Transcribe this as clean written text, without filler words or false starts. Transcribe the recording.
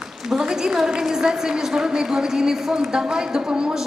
Благодійна організація Міжнародний благодійний фонд «Давай допоможемо».